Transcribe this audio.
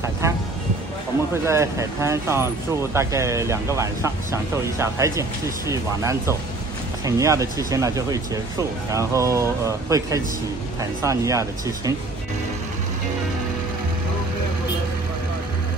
海滩，我们会在海滩上住大概2个晚上，享受一下海景，继续往南走。肯尼亚的骑行呢就会结束，然后会开启坦桑尼亚的骑行。